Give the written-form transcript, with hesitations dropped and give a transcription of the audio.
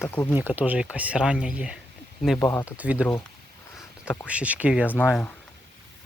Та клубника теж якась рання є. Небагато, тут відро. Тут так кущичків я знаю.